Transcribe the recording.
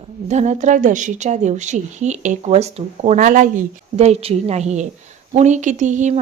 धनत्रयोदशीच्या दिवशी ही एक वस्तू कोणालाही द्यायची नाहीये. कुणी कितीही.